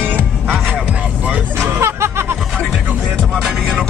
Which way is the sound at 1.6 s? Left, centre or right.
Right.